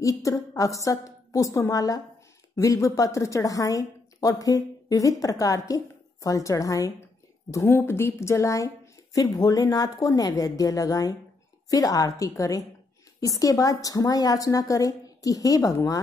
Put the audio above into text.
इत्र, अक्षत, पुष्पमाला, बिल्व पत्र चढ़ाएं और फिर विविध प्रकार के फल चढ़ाएं, धूप दीप जलाएं, फिर भोलेनाथ को नैवेद्य लगाएं, फिर आरती करें। इसके बाद क्षमा याचना करें कि हे भगवान।